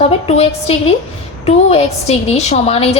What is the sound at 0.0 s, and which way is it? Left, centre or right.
A woman's voice, left.